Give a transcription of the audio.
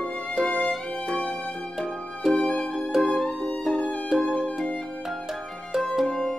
(no speech)